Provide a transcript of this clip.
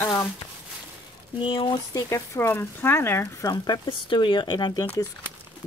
New sticker from Planner from Purple Studio, and I think it's